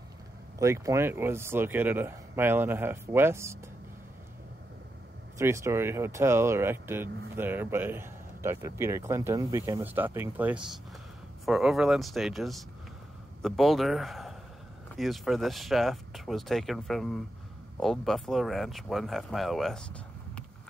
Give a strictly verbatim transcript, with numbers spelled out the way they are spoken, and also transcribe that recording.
Lake Point was located a mile and a half west. Three-story hotel erected there by Doctor Peter Clinton became a stopping place for overland stages. The boulder used for this shaft was taken from Old Buffalo Ranch, one half mile west.